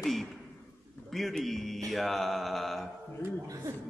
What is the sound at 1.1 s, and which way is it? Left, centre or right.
Speech, centre.